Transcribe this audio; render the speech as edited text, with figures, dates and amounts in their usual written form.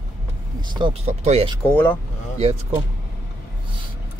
Stop, stop. To je škola, dziecko.